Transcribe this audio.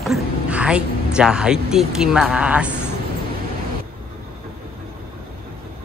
はい、じゃあ入っていきます。